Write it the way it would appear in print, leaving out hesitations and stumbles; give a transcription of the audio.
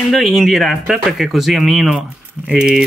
In diretta, perché così almeno.